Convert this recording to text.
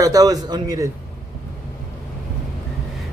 I thought it was unmuted.